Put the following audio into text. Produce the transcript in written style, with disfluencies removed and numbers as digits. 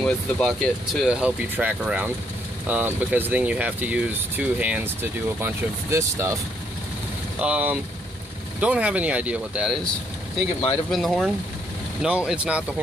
With the bucket to help you track around, because then you have to use two hands to do a bunch of this stuff. Don't have any idea what that is. I think it might have been the horn. No, it's not the horn.